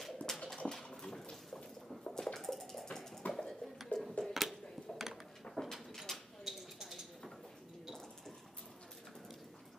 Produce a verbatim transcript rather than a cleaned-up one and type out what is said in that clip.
It's at ten thirty registration starts. Like plenty of time to.